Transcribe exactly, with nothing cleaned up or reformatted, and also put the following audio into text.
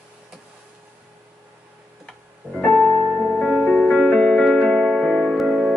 (no speech)